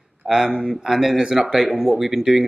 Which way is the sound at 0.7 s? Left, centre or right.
Centre.